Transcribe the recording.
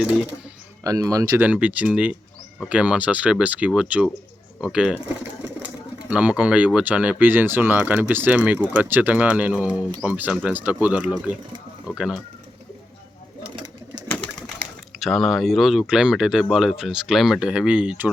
ఇది అండ్ మంచిది అనిపించింది. ఓకే, మన సబ్స్క్రైబర్స్కి ఇవ్వచ్చు, ఓకే, నమ్మకంగా ఇవ్వచ్చు అనే పీజన్స్ నాకు అనిపిస్తే మీకు ఖచ్చితంగా నేను పంపిస్తాను ఫ్రెండ్స్ తక్కువ ధరలోకి. ఓకేనా? చాలా ఈరోజు క్లైమేట్ అయితే బాగాలేదు friends, climate heavy చూడండి.